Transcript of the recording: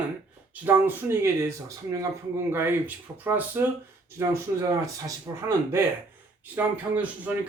주당 순이익에 대해서 3년간 평균가액 60% 플러스 주당 순자산 40% 하는데 주당 평균 순손익.